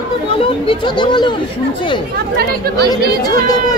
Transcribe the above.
বলুন, পিছুতে বলুন, শুনছে আপনারা একটু পিছুতে।